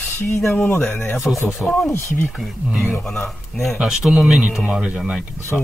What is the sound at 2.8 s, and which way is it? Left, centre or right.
Speech, centre.